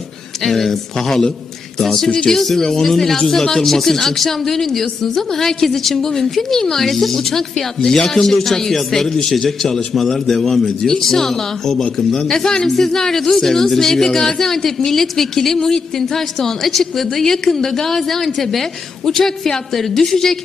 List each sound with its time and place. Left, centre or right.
0.4 s speech: centre
2.0 s speech: left
2.3 s speech: centre